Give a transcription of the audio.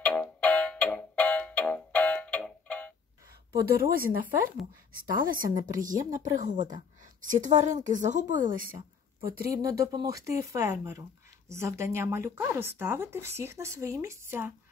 По дорозі на ферму сталася неприємна пригода. Всі тваринки загубилися. Потрібно допомогти фермеру. Завдання малюка – розставити всіх на свої місця.